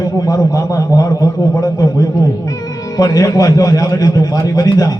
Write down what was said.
મૂકું, મારું મામા મોહાળ મૂકવું પડે તો મૂકું, પણ એક વાર જો મ્યાલડી તું મારી બની જા.